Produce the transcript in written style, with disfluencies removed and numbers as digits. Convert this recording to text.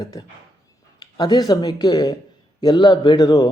ಅದೇ ಸಮಯಕ್ಕೆ ಎಲ್ಲ ಬೇಡರು.